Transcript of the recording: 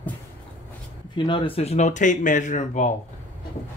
If you notice, there's no tape measure involved.